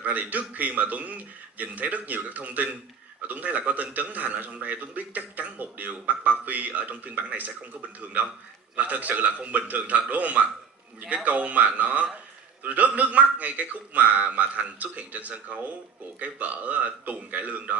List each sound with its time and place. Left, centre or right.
0.0 s a man's voice: right
8.7 s a man's voice: right